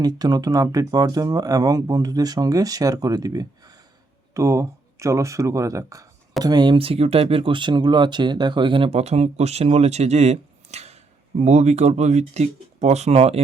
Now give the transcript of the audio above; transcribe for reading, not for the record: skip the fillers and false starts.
নিত্য নতুন আপডেট পাওয়ার জন্য এবং বন্ধুদের সঙ্গে শেয়ার করে দিবে। তো চলো শুরু করা যাক। প্রথমে এমসিকিউ টাইপের কোশ্চেনগুলো আছে। দেখো, এখানে প্রথম কোশ্চেন বলেছে যে বহু বিকল্প ভিত্তিক প্রশ্ন।